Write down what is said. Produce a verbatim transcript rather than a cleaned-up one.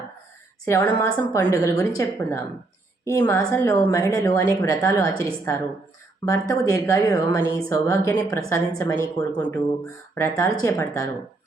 శ్రవణ మాసం పండుగల గురించి చెప్పుకుందాం. ఈ మాసంలో మహిళలు అనేక వ్రతాలు ఆచరిస్తారు. భర్తకు దీర్ఘాయు ఇవ్వమని, సౌభాగ్యాన్ని ప్రసాదించమని కోరుకుంటూ వ్రతాలు చేపడతారు.